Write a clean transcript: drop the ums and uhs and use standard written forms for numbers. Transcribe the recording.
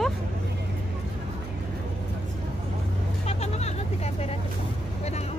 Patah nang di kamera. Kowe nang.